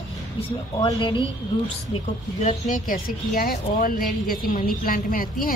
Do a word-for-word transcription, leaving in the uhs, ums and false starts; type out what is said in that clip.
इसमें already roots देखो कुदरत ने कैसे किया है, ऑलरेडी जैसे मनी प्लांट में आती है।